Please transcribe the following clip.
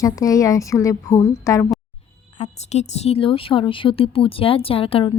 সাথেই আসলে ভুল। তার আজকে ছিল সরস্বতী পূজা, যার কারণে।